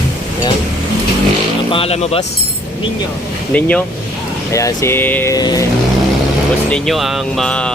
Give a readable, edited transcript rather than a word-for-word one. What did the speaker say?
Ayan. Ang pangalan mo, boss? Ninyo. Ninyo. Ayan, si Boss Ninyo ang.